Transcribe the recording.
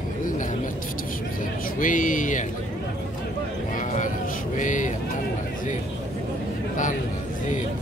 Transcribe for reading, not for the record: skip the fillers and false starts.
لا ما تفتفش بزاف، شوية voilà شوية، طلع زيد طلع زيد.